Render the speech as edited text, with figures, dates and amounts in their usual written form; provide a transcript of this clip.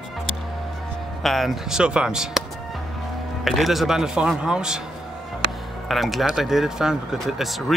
And so fams, I did this abandoned farmhouse, and I'm glad I did it, fams, because it's